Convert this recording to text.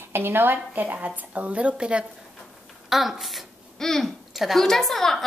And you know what? It adds a little bit of oomph to that. Who doesn't want